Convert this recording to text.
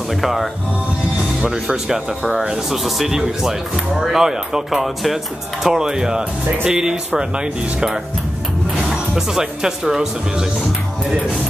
In the car when we first got the Ferrari. This was the CD we played. Oh yeah, Phil Collins hits. It's totally 80s for a 90s car. This is like Testarossa music. It is.